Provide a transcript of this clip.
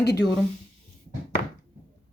Gidiyorum.